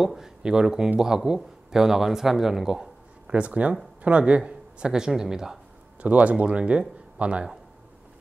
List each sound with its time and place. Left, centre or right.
0.0 s speech: centre
3.3 s speech: right
5.9 s a man's voice: right